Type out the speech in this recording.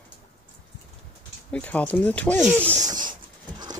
We call them the twins.